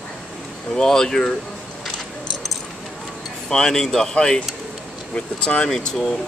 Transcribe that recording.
And while you're finding the height with the timing tool,